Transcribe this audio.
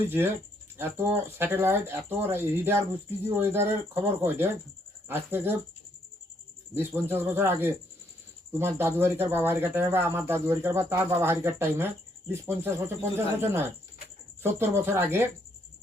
হয়েছে, এত স্যাটেলাইট, এত রিডার বুঝকি ওয়েদারের খবর কয় যে আজ থেকে 20-50 বছর আগে তোমার দাদু হারিকার বাবা হারিকার টাইমে বা আমার দাদু হারিকার বা তার বাবা হারিকার টাইমে 20-50 বছর, 50 বছর নয়, 70 বছর আগে।